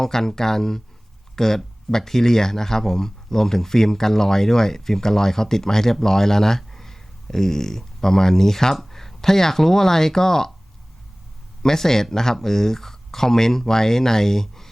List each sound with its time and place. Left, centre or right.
0.0 s speech: centre
11.6 s speech: centre